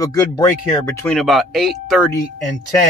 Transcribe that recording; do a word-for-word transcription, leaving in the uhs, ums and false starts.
A good break here between about eight thirty and ten.